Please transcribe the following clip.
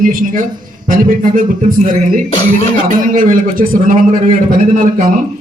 గా పని పెట్టినట్లు గుర్తించడం జరిగింది. ఈ విధంగా అదనంగా వీళ్ళకి వచ్చేసి 227 పని దినాలకు గాను.